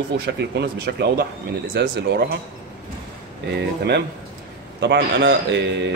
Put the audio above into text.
شكل الكونس بشكل أوضح من الازاز اللي وراها. تمام. طبعا أنا.